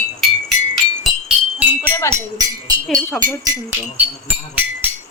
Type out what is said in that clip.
এমন করে বাজায় এগুলো। এরকম শব্দ হচ্ছে কিন্তু।